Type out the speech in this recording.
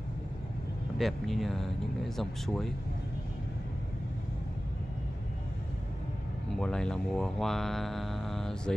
Nó đẹp như là những cái dòng suối. Mùa này là mùa hoa giấy.